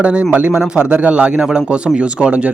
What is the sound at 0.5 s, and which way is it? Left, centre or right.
Speech, centre.